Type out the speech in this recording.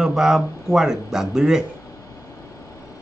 Bá kó àrẹ̀ gbàgbé rẹ̀.